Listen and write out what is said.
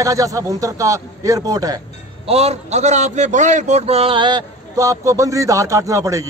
जैसा भुंतर का एयरपोर्ट है, और अगर आपने बड़ा एयरपोर्ट बनाना है तो आपको बंदरी धार काटना पड़ेगी।